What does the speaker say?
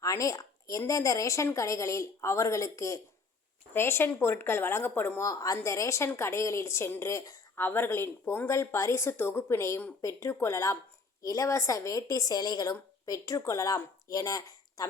எந்தெந்த ரேஷன் கடைகளில் அவர்களுக்கு ரேஷன் பொருட்கள் வழங்கப்படுமோ அந்த ரேஷன் கடைகளில் சென்று அவர்களின் பொங்கல் பரிசு தொகுப்பினையும் பெற்றுக்கொள்ளலாம். இலவச வேட்டி சேலைகளும் பெற்றுக்கொள்ளலாம் என.